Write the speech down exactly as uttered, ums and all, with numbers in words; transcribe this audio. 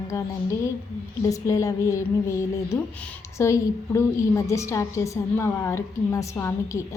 కానండి డిస్ప్లేలు అవి ఏమీ వేయలేదు. సో ఇప్పుడు ఈ మధ్య స్టార్ట్ చేశాను మా వారికి, మా స్వామికి.